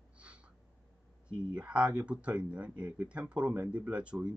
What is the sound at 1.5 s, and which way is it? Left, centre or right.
Speech, centre.